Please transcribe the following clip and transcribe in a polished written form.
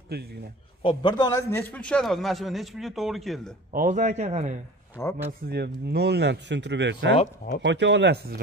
900 gina. Xo'p, bir donasi necha pul tushadi hozir? Mana shu necha pulga to'g'ri keldi? Hozir aka qarang. Hop. Men sizga noldan tushuntirib bersam. Hop. Hoka olasiz.